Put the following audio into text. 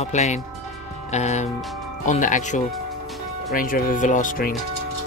Playing on the actual Range Rover Velar screen.